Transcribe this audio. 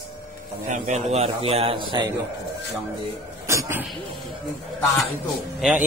Sampai luar biasa ini. Yang di nah itu. Ya.